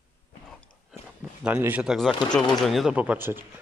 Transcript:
Daniel się tak zakoczował, że nie da popatrzeć.